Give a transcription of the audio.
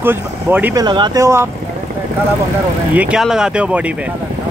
कुछ बॉडी पे लगाते हो आप? काला बंगार हो गया। ये क्या लगाते हो बॉडी पे?